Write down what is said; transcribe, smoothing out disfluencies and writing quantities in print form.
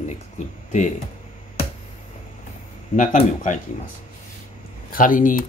でくくって、中身を書いています。仮に。